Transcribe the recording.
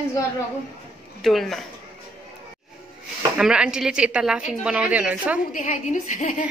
डोलमा। हाम्रो आन्टीले चाहिँ यता लाफिङ बनाउँदै हुनुहुन्छ। देखाइदिनुस्।